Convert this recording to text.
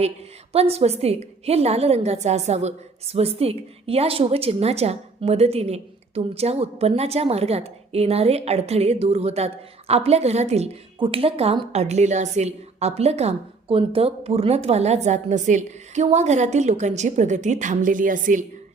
पण स्वस्तिक हे लाल रंगाचं असावं. स्वस्तिक या शुभचिन्हाच्या मदतीने तुमच्या उत्पन्नाच्या मार्गात येणारे अडथळे दूर होतात. आपल्या घरातील कुठलं काम अडलेलं असेल, आपलं काम कोणतं पूर्णत्वाला जात नसेल किंवा घरातील लोकांची प्रगती थांबलेली असेल.